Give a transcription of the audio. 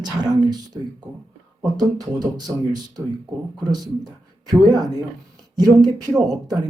자랑일 수도 있고 어떤 도덕성일 수도 있고 그렇습니다. 교회 안에요. 이런 게 필요 없다는.